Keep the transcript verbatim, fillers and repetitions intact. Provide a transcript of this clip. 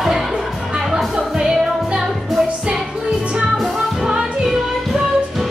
Then I left a little note which said, leave town or I'll cut your throat.